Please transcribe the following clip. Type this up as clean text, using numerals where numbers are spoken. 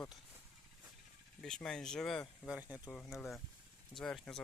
От. Більш-менш живе, верхнє то гниле. Зверхньо.